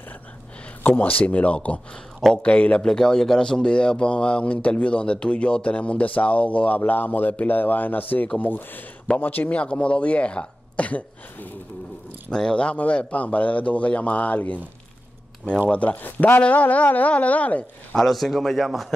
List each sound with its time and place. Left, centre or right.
0.8 s a man's voice: left
2.8 s speech: centre; by 9.5 s left
9.5 s speech: left
12.3 s a man's voice: centre; by 14.6 s left
15.7 s a man's voice: left
16.0 s speech: left
16.4 s a man's voice: left
17.9 s a man's voice: centre